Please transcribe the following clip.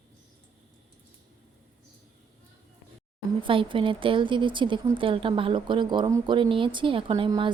আমি ফ্রাই প্যানে তেল দিয়ে দিচ্ছি। দেখুন তেলটা ভালো করে গরম করে নিয়েছি। এখন আমি মাছ।